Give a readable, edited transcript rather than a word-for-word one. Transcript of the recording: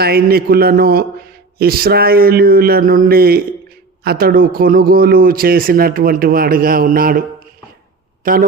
సైనికులను ఇశ్రాయేలీయుల నుండి అతడు కొనుగోలు చేసినటువంటి వాడుగా ఉన్నాడు. తను.